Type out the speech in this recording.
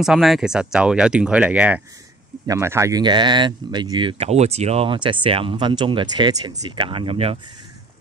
心咧，其實就有段距離嘅，又唔係太遠嘅，咪預9個字咯，即係45分鐘嘅車程時間咁樣。